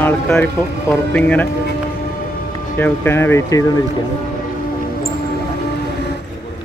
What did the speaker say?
ആൾക്കാരിപ്പോൾ പുറത്തിങ്ങനെ ഷിഹാബ് ഖാനെ വെയിറ്റ് ചെയ്തുകൊണ്ടിരിക്കുകയാണ്.